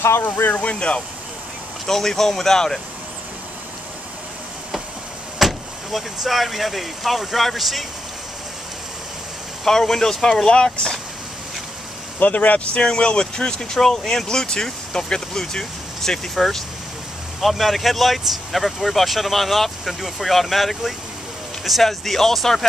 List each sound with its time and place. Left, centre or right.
0.0 s speech: left
0.4 s speech: left
1.9 s speech: centre
5.4 s speech: centre
9.7 s speech: centre
12.2 s speech: left; by 22.7 s centre